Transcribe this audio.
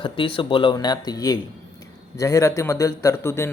मुलाखतीस बोलवण्यात येईल. जाहिरातीमधील तरतुदी.